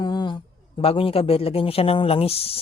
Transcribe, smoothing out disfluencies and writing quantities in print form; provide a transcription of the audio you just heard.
Bago nyo kabit, lagyan nyo siya ng langis.